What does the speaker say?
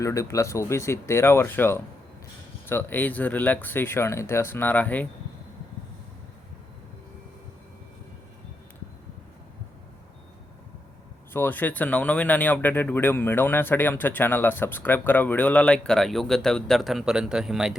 plus OBC 13 वर्षचं age relaxation इथे असणार आहे. सो असेच नवनवीन आणि अपडेटेड व्हिडिओ मिळवण्यासाठी आमच्या चॅनलला सबस्क्राईब करा, व्हिडिओला लाईक करा, योग्य त्या विद्यार्थ्यांपर्यंत ही माहिती.